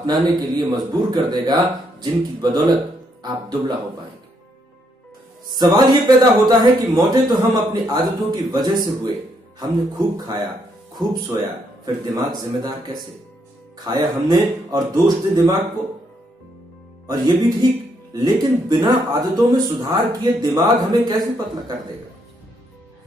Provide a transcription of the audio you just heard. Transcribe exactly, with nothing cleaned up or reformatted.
अपनाने के लिए मजबूर कर देगा, जिनकी बदौलत आप दुबला हो पाएंगे। सवाल यह पैदा होता है कि मोटे तो हम अपनी आदतों की वजह से हुए, हमने खूब खाया, खूब सोया, फिर दिमाग जिम्मेदार कैसे? खाया हमने और दोष दे दिमाग को, और यह भी ठीक, लेकिन बिना आदतों में सुधार किए दिमाग हमें कैसे पतला कर देगा?